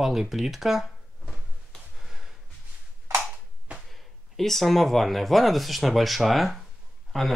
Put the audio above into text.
Полы плитка. И сама ванная. Ванна достаточно большая. Она